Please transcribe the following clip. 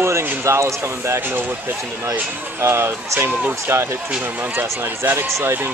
Millwood and Gonzalez coming back, Millwood pitching tonight. Same with Luke Scott, hit 2 home runs last night. Is that exciting?